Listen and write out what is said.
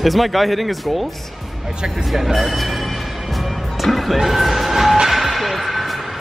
Is my guy hitting his goals? Alright, check this guy out. Two plates.